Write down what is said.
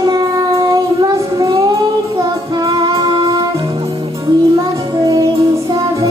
I must make a pact. We must bring salvation.